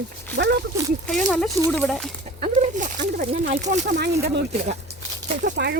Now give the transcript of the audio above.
വെള്ളമൊക്കെ കുടിക്കും. അയ്യോ, നല്ല ചൂട് ഇവിടെ. അങ്ങോട്ട് വരണ്ട, അങ്ങോട്ട് വരണ്ട. ഞാൻ അൽഫോൺസ മാങ്ങിന്റെ മേടിച്ചേക്കാം. ചിലപ്പോൾ പഴം.